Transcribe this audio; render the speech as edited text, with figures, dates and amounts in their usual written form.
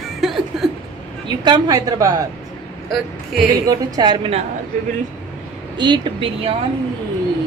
You come Hyderabad. Okay. We will go to Charminar. We will eat biryani.